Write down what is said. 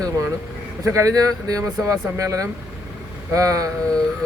പക്ഷെ കഴിഞ്ഞ നിയമസഭാ സമ്മേളനം.